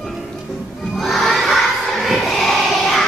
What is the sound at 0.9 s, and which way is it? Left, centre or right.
Crowd, centre.